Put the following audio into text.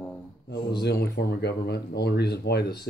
That was the only form of government. The only reason why the